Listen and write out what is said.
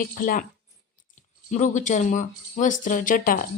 मेखला, मृगचर्म वस्त्र, जटा.